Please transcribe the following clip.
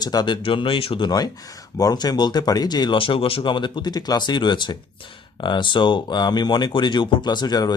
তাদের জন্যই শুধু নয়, বরঞ্চ আমি বলতে পারি যে এই লসাগু গসাগু আমাদের প্রতিটি ক্লাসেই রয়েছে। সো আমি মনে করি যে উপর ক্লাসেও যারা রয়েছে।